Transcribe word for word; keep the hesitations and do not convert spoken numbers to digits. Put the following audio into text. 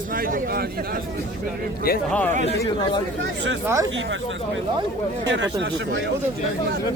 Jest? Aha, Przesłuchiwać nas będą. Zbierać nasze majątki.